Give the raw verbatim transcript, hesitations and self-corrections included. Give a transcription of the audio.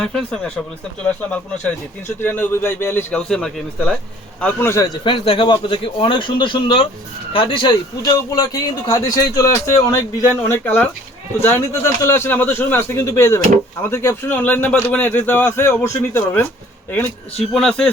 Hi friends, আমি আশরাফুল ইসলাম চলে আসলাম আলপনা শাড়িতে, তিনশো তিরানব্বই বাই বিয়াল্লিশ গাউসিয়া মার্কেট নিচতলায় আলপনা শাড়িতে। ফ্রেন্ডস, দেখাবো আপনাদেরকে অনেক সুন্দর সুন্দর খাদি শাড়ি। পূজা উপলক্ষে কিন্তু খাদি শাড়ি চলে আসছে, অনেক ডিজাইন, অনেক কালার। তো যারা নিতে চান চলে আসেন আমাদের শোরুমে, আসলে কিন্তু পেয়ে যাবেন। আমাদের ক্যাপশনে অনলাইন নাম্বার, দোকানে অ্যাড্রেস দেওয়া আছে, অবশ্যই নিতে পারবেন। এখানে শিপন আছে।